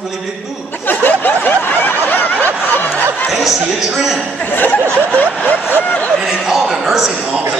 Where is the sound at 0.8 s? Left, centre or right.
Left.